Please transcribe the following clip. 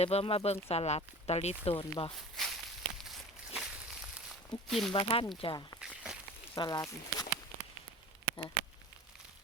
บ่มาเบิ่งสลัดตะลิโตนบ่ กินบ่ทันจ้ะ สลัด ฮะ